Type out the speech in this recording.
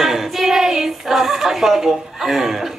집에 있어. 아빠고. 예.